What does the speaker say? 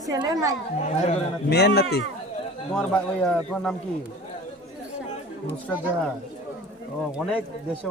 মেয়ের নাতি। তোমার নাম কি? নুসরাত জাহান। ও, অনেক দেশে।